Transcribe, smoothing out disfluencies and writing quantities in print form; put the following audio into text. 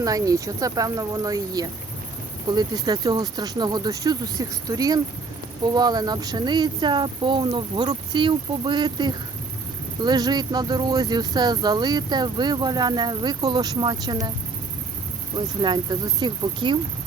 На ніч. Оце, певно, воно і є. Коли після цього страшного дощу з усіх сторін повалена пшениця, повно горобців побитих лежить на дорозі, все залите, виваляне, виколошмачене. Ось гляньте, з усіх боків.